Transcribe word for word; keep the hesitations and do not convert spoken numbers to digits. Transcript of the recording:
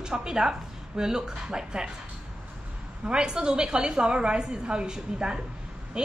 Chop it up, will look like that. Alright, so to make cauliflower rice, this is how it should be done. Okay.